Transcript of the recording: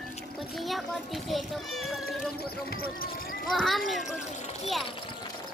Kucingnya kok di situ, kok di rumput-rumput. Mau hamil kucing. Iya.